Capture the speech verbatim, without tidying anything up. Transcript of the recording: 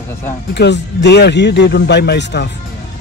Because they are here, they don't buy my stuff.